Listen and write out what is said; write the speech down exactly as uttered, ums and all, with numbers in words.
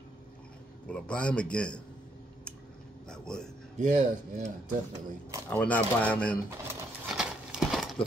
Would I buy them again? I would. Yeah, yeah, definitely. I would not buy them in the